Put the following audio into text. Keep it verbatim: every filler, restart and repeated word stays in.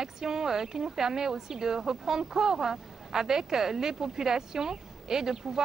Action qui nous permet aussi de reprendre corps avec les populations et de pouvoir.